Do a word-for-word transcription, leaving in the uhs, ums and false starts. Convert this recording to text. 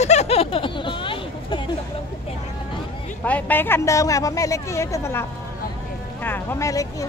ไปไปคันเดิมค่ะเพราะแม่เล็กกี้ก็จะสลับ ค่ะเพราะแม่เล็กกี้